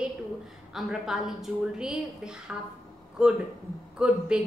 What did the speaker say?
To Amrapali Jewelry. They have good big